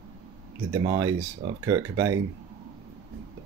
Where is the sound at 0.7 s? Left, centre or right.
Centre.